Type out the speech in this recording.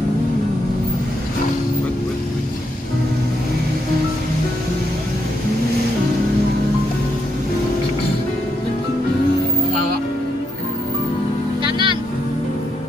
Kanan.